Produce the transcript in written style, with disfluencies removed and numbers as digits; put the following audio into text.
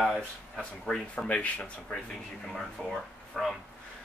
Guys have some great information and some great things you can learn from.